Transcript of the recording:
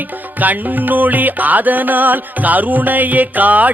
கண்ணொளி அதனால் கருணையை.